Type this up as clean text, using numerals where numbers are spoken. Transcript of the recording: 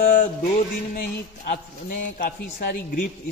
2 दिन में ही आपने काफ़ी सारी ग्रिप।